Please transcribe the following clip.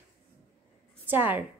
4।